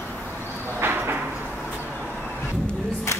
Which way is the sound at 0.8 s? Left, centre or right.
Right.